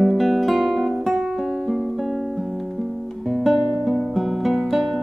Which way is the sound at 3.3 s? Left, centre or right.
Centre.